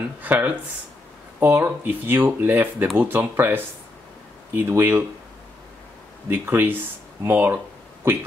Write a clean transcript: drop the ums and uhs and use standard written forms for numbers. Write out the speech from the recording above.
Hertz, or if you left the button pressed, it will decrease more quickly.